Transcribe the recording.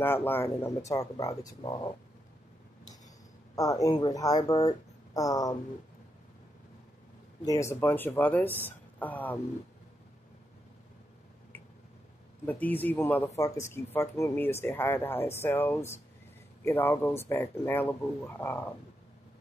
Not lying, and I'm going to talk about it tomorrow. Ingrid Hybert. There's a bunch of others. But these evil motherfuckers keep fucking with me as they hire the higher selves. It all goes back to Malibu.